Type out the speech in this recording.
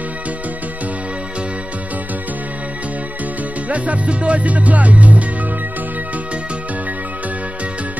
Let's have some noise in the place.